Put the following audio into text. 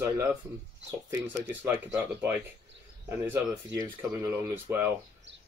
I love and top things I dislike about the bike, and there's other videos coming along as well.